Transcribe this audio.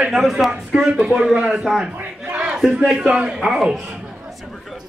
Another song, screw it before we run out of time. This next song, ouch.